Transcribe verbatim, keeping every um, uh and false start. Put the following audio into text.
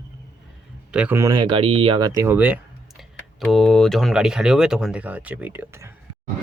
তো এখন মনে হয় গাড়ি আগাতে হবে। তো যখন গাড়ি খালি হবে তখন দেখা হচ্ছে ভিডিওতে।